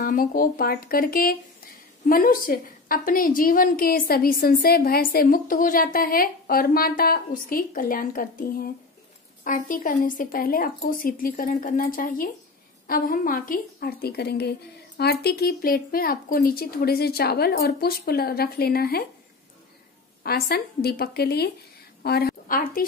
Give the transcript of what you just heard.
नामों को पाठ करके मनुष्य अपने जीवन के सभी संशय भय से मुक्त हो जाता है और माता उसकी कल्याण करती हैं। आरती करने से पहले आपको शीतलीकरण करना चाहिए। अब हम माँ की आरती करेंगे। आरती की प्लेट में आपको नीचे थोड़े से चावल और पुष्प रख लेना है आसन दीपक के लिए। और आरती।